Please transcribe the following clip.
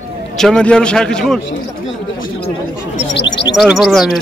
الثمن ديالو شحال كتقول؟ 1400.